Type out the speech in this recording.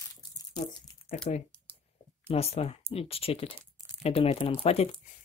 Вот такое масло. Чуть-чуть тут. Я думаю, это нам хватит.